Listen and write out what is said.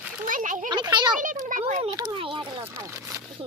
মই লাইভে আমি খাই লওঁ। মোৰ নেটৱৰ্ক নাই এয়াৰটেলৰ ভাল।